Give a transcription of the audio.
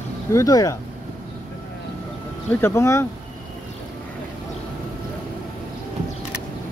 你去佗啦？你食饭啊？